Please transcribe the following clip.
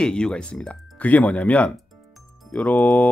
이유가 있습니다. 그게 뭐냐면